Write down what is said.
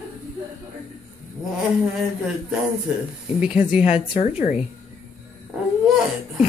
Why had the dentist? Because you had surgery. What?